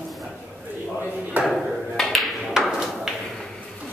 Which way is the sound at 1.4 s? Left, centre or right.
Centre.